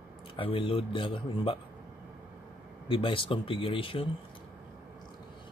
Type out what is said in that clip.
I will load the device configuration.